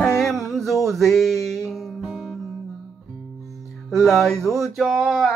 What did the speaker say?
Em ru gì lời ru cho.